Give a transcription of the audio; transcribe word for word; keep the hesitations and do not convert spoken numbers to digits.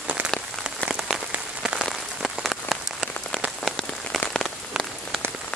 (no speech)